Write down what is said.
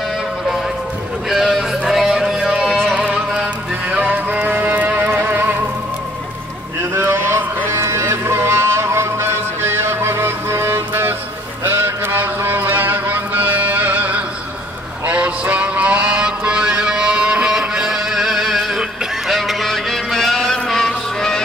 Και στρώνιον εν τη οδό. Οι δε όχλοι οι προάγοντες και οι ακολουθούντες έκραζον λέγοντες, Ωσαννά τω Υιώ Δαβίδ, ευλογημένος ο